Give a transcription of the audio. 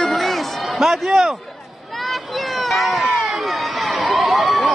Please. Matthew! Matthew!